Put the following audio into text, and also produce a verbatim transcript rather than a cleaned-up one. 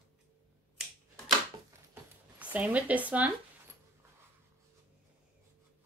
Same with this one.